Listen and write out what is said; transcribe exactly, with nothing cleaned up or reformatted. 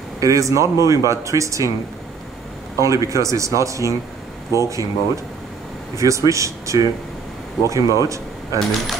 It is not moving but twisting only because it's not in walking mode. If you switch to walking mode and